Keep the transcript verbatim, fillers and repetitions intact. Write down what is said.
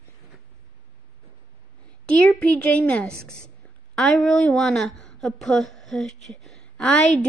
Dear P J Masks, I really wanna push. I do.